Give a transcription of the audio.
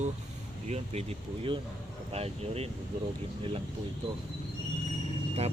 Yun, pwede po yun. Papayag nyo rin, dudurugin nyo lang po ito.